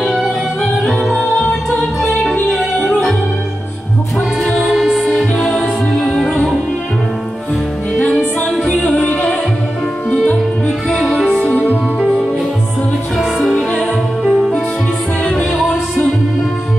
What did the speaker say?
Kollarımı artık bekliyorum. Papatyam, seni özlüyorum. Neden sanki öyle dudak büküyorsun? Yoksa açık söyle, hiç mi sevmiyorsun?